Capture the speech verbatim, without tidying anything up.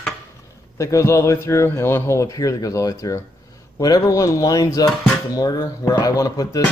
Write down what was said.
that goes all the way through, and one hole up here that goes all the way through. Whatever one lines up with the mortar where I want to put this.